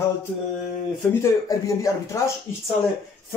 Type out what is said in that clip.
Halt vermiete Airbnb Arbitrage, ich zahle.